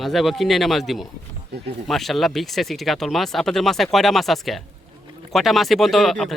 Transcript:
মাছ যাবো কিনে এনে মাছ দিব। মার্শাল্লাহ, বিগ সাইজ একটি কাতল মাছ। আপনাদের মাছে কয়টা মাছ আজকে? কয়টা মাছই পর্যন্ত?